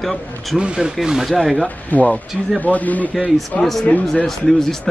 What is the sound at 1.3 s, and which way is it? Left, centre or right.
Speech, centre.